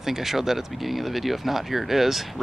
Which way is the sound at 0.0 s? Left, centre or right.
Centre.